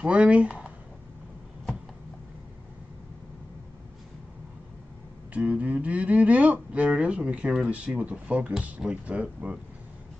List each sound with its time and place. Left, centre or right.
0.0 s speech: centre
5.3 s speech: centre